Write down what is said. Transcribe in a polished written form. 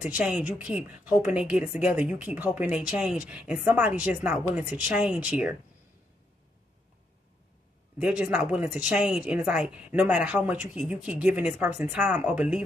To change. You keep hoping they get it together. You keep hoping they change. And somebody's just not willing to change here. They're just not willing to change. And it's like, no matter how much you keep giving this person time or believing.